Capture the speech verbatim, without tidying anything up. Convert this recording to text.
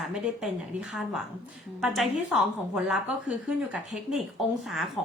ไม่ได้เป็นอย่างที่คาดหวัง ปัจจัยที่ สอง ของผลลัพธ์ก็คือขึ้นอยู่กับเทคนิคองศาของ